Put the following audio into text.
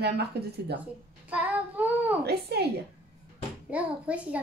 La marque de tes dents. C'est pas bon. Essaye. Là, après, si.